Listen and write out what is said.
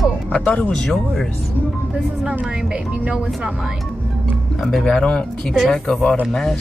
I thought it was yours. This is not mine, baby. No, it's not mine. Baby, I don't keep track of all the masks.